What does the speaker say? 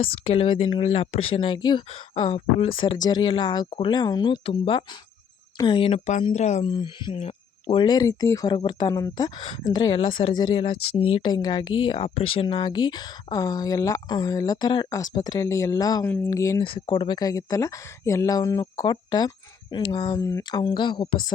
ಕೆಲವೇ ದಿನಗಳಲ್ಲಿ ಆಪ್ರೇಷನ್ ಆಗಿ ಫುಲ್ ಸರ್ಜರಿ ಎಲ್ಲ ಆದ ಕೂಡಲೇ ಅವನು ತುಂಬ ಏನಪ್ಪ ಅಂದ್ರೆ ಒಳ್ಳೆಯ ರೀತಿ ಹೊರಗೆ ಬರ್ತಾನಂತ. ಅಂದರೆ ಎಲ್ಲ ಸರ್ಜರಿ ಎಲ್ಲ ನೀಟಾಗಿ ಆಪ್ರೇಷನ್ ಆಗಿ ಎಲ್ಲ ಎಲ್ಲ ಥರ ಆಸ್ಪತ್ರೆಯಲ್ಲಿ ಎಲ್ಲ ಅವ್ನಿಗೇನು ಕೊಡಬೇಕಾಗಿತ್ತಲ್ಲ ಎಲ್ಲವನ್ನು ಕೊಟ್ಟು ಅವಂಗೆ ವಾಪಸ್.